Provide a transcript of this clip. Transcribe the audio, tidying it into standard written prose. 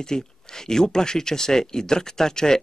I uplašit će se i drhtat će.